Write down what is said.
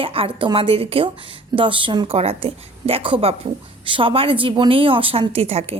আর তোমাদেরকেও দর্শন করাতে। দেখো বাপু, সবার জীবনেই অশান্তি থাকে।